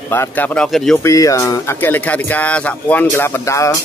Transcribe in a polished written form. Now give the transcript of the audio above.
បាទការផ្ដល់កិត្តិយសពីអគ្គលេខាធិការសហព័ន្ធកីឡាប្រដាល់។